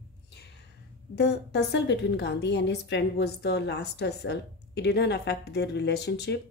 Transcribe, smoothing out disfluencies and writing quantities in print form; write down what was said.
The tussle between Gandhi and his friend was the last tussle. It didn't affect their relationship.